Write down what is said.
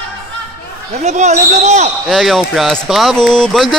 Lève le bras, lève le bras. Elle est en place, bravo, bonne.